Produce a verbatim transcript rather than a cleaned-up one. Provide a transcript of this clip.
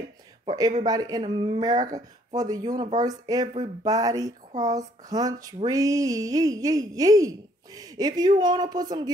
For everybody in America, for the universe, everybody cross country. If you want to put some